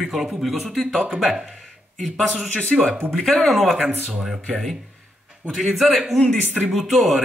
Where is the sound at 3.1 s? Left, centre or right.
Centre.